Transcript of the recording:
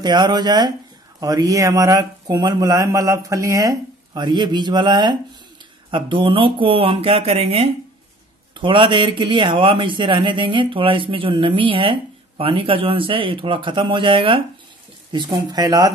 तैयार हो जाए। और ये हमारा कोमल मुलायम वाला फली है और ये बीज वाला है। अब दोनों को हम क्या करेंगे, थोड़ा देर के लिए हवा में इसे रहने देंगे। थोड़ा इसमें जो नमी है, पानी का जो अंश है, ये थोड़ा खत्म हो जाएगा। इसको हम फैला।